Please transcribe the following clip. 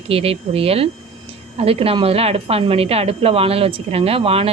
கீரை பொரியல். அதுக்கு நான் முதல்ல அடுப்பு ஆன் பண்ணிவிட்டு அடுப்பில் வாணல் வச்சுக்கிறேங்க. வாணல்.